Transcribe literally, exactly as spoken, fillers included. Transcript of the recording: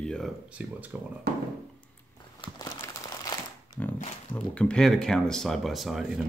Uh, see what's going on. And we'll compare the counters side by side in a